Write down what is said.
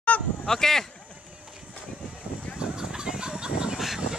Oke.